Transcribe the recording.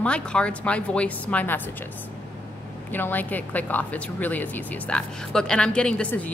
My cards, my voice, my messages. You don't like it, click off. It's really as easy as that. Look, and I'm getting, this is